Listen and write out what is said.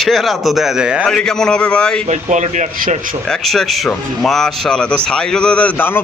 সেরা তো দেয়া যায়, হ্যাঁ? কেমন হবে ভাই? ভাই, কোয়ালিটি 100 100। 100 100, মাশাআল্লাহ। তো সাইজ তো দানব।